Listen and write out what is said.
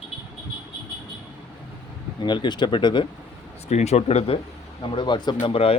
നിങ്ങൾക്ക് ഇഷ്ടപ്പെട്ടത് സ്ക്രീൻഷോട്ട് എടുത്ത് നമ്മുടെ വാട്സപ്പ് നമ്പറായ.